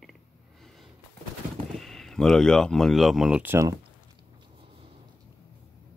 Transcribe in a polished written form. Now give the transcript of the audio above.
What up, y'all? Money Love, Money Channel.